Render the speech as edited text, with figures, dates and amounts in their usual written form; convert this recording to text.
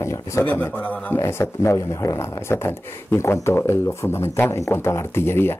No había mejorado nada. No había mejorado nada, exactamente. Y en cuanto a lo fundamental, en cuanto a la artillería.